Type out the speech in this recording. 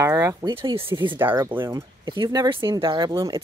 Dara, wait till you see these Dara bloom. If you've never seen Dara bloom, it's